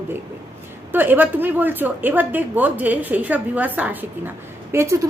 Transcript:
দেখবে। তো এবার তুমি বলছো এবার দেখবো যে সেই সব ভিউয়ার্স আসে কিনা। পেয়েছো তুমি।